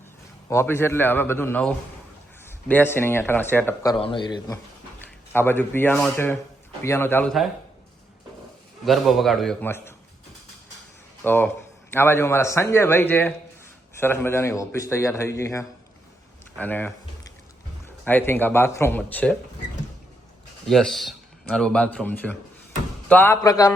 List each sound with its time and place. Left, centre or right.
0.4 s speech: centre
3.9 s speech: centre
8.8 s a man's voice: centre
11.2 s speech: centre
16.6 s a sound: centre
17.8 s speech: centre
20.7 s a man's voice: centre